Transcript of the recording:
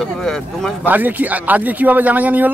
2 মাস। আজকে কিভাবে জানাজানি হলো?